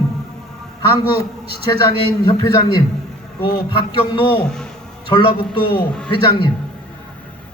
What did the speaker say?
한국지체장애인 협회장님, 또 박경노 전라북도 회장님.